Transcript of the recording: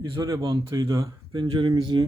İzole bantıyla penceremizi.